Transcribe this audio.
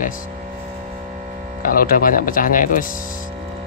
Guys. Kalau udah banyak pecahnya itu.